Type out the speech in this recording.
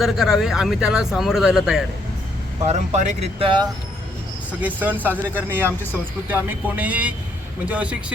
करावे, आम्ही त्याला सामोरं जायला तयार आहे. पारंपरिकरित्या सगळे सण साजरे करणे ही आमची संस्कृती. आम्ही कोणीही म्हणजे अशिक्षित.